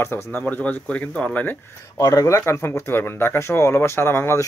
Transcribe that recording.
WhatsApp আছে, নাম্বারে যোগাযোগ করে কিন্তু অনলাইনে অর্ডারগুলো কনফার্ম করতে পারবেন। ঢাকা সহ অল ওভার সারা বাংলাদেশ।